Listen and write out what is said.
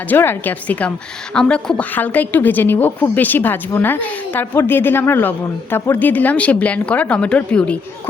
গাজর আর ক্যাপসিকাম। আমরা খুব হালকা একটু ভেজে নিব, খুব বেশি ভাজবো না। তারপর দিয়ে দিলাম আমরা লবণ, তারপর দিয়ে দিলাম সে ব্লেন্ড করা টমেটোর পিউরি। খুব।